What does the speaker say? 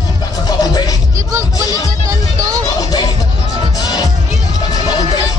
Di ba balikatan to?